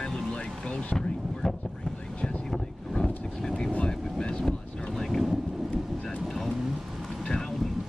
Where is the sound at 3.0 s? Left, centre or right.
Centre.